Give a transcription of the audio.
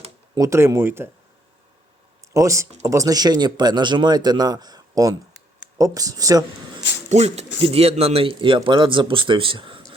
Утримуєте. Ось обозначення P. Нажимаєте на ON. Опс, все. Пульт під'єднаний, і апарат запустився.